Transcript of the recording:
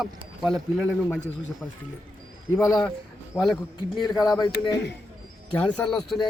వాళ్ళ పిల్లలను మంచిగా చూసే పరిస్థితి లేదు. ఇవాళ వాళ్ళకు కిడ్నీలు ఖరాబ్ అవుతున్నాయని, క్యాన్సర్లు వస్తున్నాయి.